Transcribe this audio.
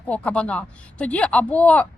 Такого кабана. Тоді або.